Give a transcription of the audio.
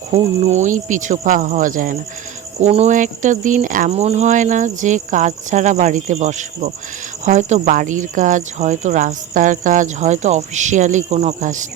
কখনোই পিছু পা হওয়া যায় না। কোনো একটা দিন এমন হয় না যে কাজ ছাড়া বাড়িতে বসবো। হয়তো বাড়ির কাজ, হয়তো রাস্তার কাজ, হয়তো অফিসিয়ালি কোনো কাজ।